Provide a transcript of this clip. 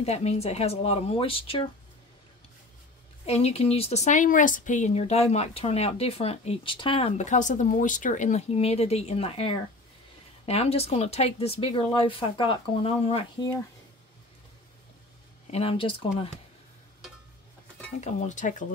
That means it has a lot of moisture. And you can use the same recipe and your dough might turn out different each time because of the moisture and the humidity in the air. Now I'm just going to take this bigger loaf I've got going on right here, and I'm just going to, I think I'm going to take a